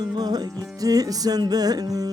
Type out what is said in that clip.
Gitti sen beni.